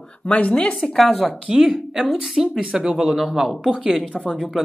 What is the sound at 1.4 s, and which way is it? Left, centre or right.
Speech, centre.